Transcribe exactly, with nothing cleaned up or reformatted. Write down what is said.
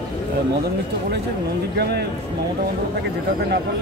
মদন মিত্র বলেছেন নন্দীগ্রামে মমতা বন্দ্যোপাধ্যায়কে জেতাতে না পারলে।